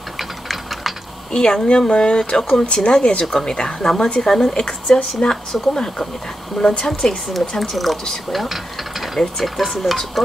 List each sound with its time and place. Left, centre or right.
0.2 s tick: centre
1.3 s speech: left
4.6 s speech: left
6.6 s speech: centre
7.0 s speech: left
7.3 s speech: centre